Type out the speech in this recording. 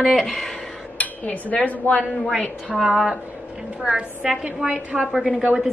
On it. Okay, so there's one white top. And for our second white top, we're gonna go with this